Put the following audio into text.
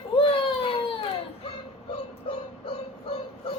우와.